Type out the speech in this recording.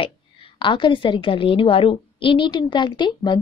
ఆకలి సరిగ్గా లేనివారు ఈ నీటిని తాగితే మంచి.